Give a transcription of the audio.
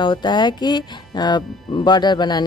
होता है कि बॉर्डर बनाने।